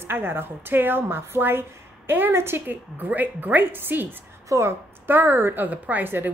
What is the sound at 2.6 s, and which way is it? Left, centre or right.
Speech, right.